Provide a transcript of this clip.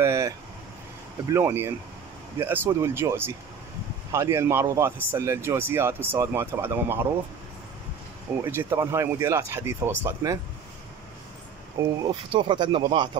بلونين، الأسود والجوزي. حاليا المعروضات هسه الجوزيات والسواد مالتها بعد ما معروف. واجت طبعا هاي موديلات حديثه وصلتنا، وتوفرت عندنا بضاعة.